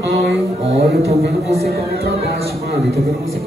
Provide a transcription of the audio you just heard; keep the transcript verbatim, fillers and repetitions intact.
Mão, hein? Olha, eu tô vendo você com a mão pra baixo, mano. Eu tô vendo você.